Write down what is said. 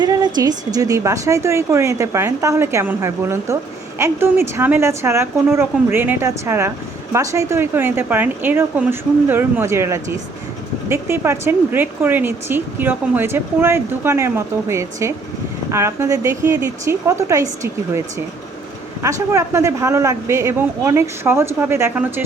Mozzarella cheese যদি বাসায় তৈরি করে নিতে পারেন তাহলে কেমন হয় বলুন তো? একদমই ঝামেলা ছাড়া, কোনো রকম রেনেটা ছাড়া বাসায় তৈরি করে নিতে পারেন এরকম সুন্দর মজরেলা চিজ। দেখতেই পাচ্ছেন গ্রেট করে নিচ্ছি কীরকম হয়েছে, পুরাই দোকানের মতো হয়েছে। আর আপনাদের দেখিয়ে দিচ্ছি কতটা স্টিকি হয়েছে। আশা করি আপনাদের ভালো লাগবে এবং অনেক সহজভাবে দেখানোর চেষ্টা।